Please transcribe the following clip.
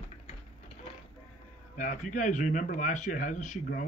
Now, if you guys remember last year, hasn't she grown?